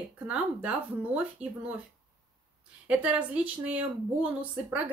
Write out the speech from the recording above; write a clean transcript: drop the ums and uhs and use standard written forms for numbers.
к нам, да, вновь и вновь. Это различные бонусы, программы.